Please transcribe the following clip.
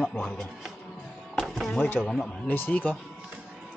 落去㗎，唔可以就咁落埋。你試呢個。